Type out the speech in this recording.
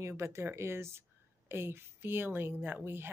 But there is a feeling that we